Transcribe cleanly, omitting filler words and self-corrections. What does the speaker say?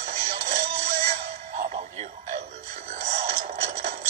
How about you? I live for this.